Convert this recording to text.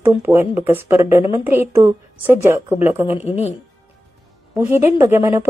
Tumpuan bekas Perdana Menteri itu sejak kebelakangan ini. Muhyiddin bagaimanapun.